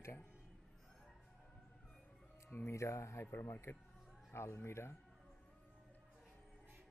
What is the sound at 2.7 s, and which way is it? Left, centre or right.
Speech, left.